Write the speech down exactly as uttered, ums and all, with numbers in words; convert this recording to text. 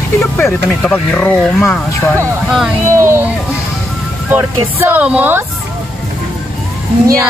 Y lo peor, yo también topas mi roma, ahí. Ay, no. Porque somos ña.